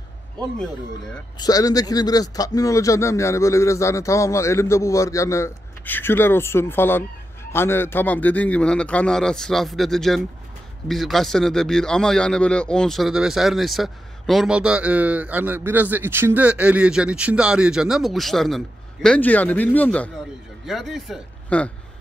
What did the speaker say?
Olmuyor öyle ya. Usta elindekini biraz tatmin olacaksın değil mi? Yani böyle biraz hani tamam lan elimde bu var yani şükürler olsun falan. Hani tamam dediğin gibi hani kanı ara israf edeceksin bir kaç senede bir ama yani böyle 10 senede vesaire neyse normalde hani biraz da içinde eleyeceksin, içinde arayacaksın değil mi kuşlarının? Bence yani bilmiyorum da. Arayacağım. Ya değilse He.